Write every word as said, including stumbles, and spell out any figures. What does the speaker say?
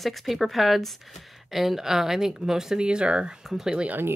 Six paper pads, and uh, I think most of these are completely unused.